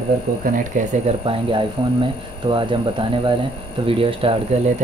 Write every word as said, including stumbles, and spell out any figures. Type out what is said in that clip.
को कनेक्ट कैसे कर पाएंगे आईफोन में, तो आज हम बताने वाले हैं। तो वीडियो स्टार्ट कर लेते हैं।